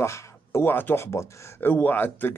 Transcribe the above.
صح، اوعى تحبط، اوعى.